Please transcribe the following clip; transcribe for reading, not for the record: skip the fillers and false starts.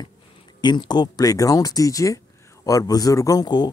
इनको प्लेग्राउंड्स दीजिए और बुज़ुर्गों को।